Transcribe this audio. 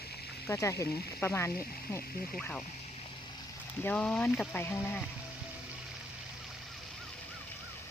ก็จะเห็นประมาณนี้นี่วิวภูเขา ย้อนกลับไปข้างหน้า